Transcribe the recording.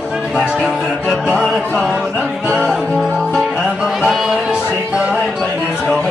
Mashkan the.